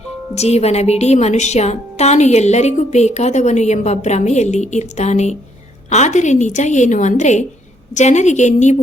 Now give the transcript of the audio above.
ಜೀವನವಿಡೀ ಮನುಷ್ಯ ತಾನು ಎಲ್ಲರಿಗೂ ಬೇಕಾದವನು ಎಂಬ ಭ್ರಮೆಯಲ್ಲಿ ಇರ್ತಾನೆ. ಆದರೆ ನಿಜ ಏನು ಅಂದರೆ, ಜನರಿಗೆ ನೀವು.